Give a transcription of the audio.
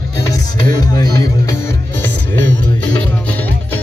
Sevmayman, sevmayman.